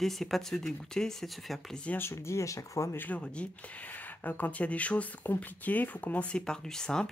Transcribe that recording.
C'est pas de se dégoûter, c'est de se faire plaisir. Je le dis à chaque fois, mais je le redis. Quand il y a des choses compliquées, il faut commencer par du simple.